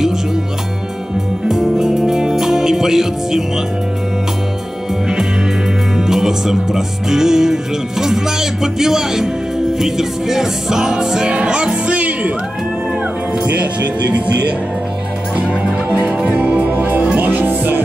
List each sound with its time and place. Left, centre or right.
1.5 s music: centre
5.9 s speech: centre
8.0 s music: centre; by 12.3 s right
15.9 s music: right